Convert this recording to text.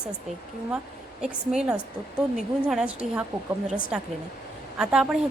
असते किंवा एक स्मेल असतो, तो निघून जाण्यासाठी ह्या कोकम रस टाकलेला आहे. आता आपण.